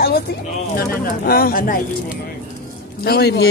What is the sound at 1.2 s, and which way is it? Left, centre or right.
Speech, left.